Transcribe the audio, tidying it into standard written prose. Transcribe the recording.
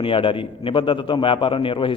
కొనియాడారు. నిబద్ధతతో వ్యాపారం నిర్వహిస్తూ.